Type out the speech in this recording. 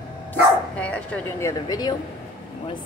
Okay, I showed you in the other video. You want to